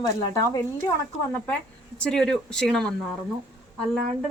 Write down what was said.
വരില്ല കേട്ടോ. ആ വലിയ ഉണക്ക് വന്നപ്പോൾ ഇച്ചിരി ഒരു ക്ഷീണം വന്നായിരുന്നു. അല്ലാണ്ട്.